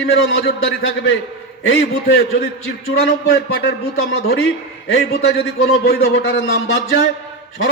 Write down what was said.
টিমেরও নজরদারি থাকবে। এই বুথে যদি 94 পাটের বুথ আমরা ধরি, এই বুথে যদি কোনো বৈধ ভোটারের নাম বাদ যায়,